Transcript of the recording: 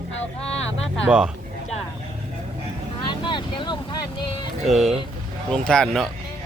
เอาค่ะมาค่ะ บ่ จ้าอาหารมาจะลงท่านนี่ เออ ลงท่านเนาะ